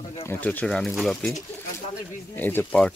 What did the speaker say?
এটা হচ্ছে রানী গোলাপি, এটা পার্ট।